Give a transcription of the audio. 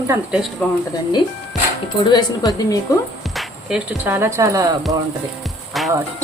అంత టేస్ట్ బాగుంటుందండి. ఈ పొడి వేసిన కొద్దీ మీకు టేస్ట్ చాలా చాలా బాగుంటుంది.